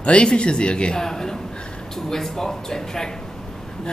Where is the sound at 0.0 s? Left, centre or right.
Left.